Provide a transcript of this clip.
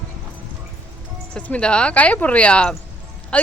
சஸ்மிதா காய போடுறியா?